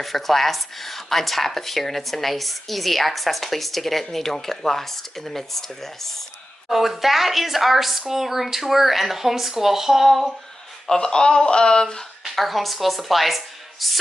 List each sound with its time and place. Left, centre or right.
0.0 s speech: centre
6.7 s speech: centre
10.9 s speech: centre
12.4 s a woman's voice: centre